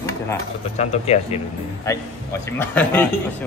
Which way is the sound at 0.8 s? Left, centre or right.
Centre.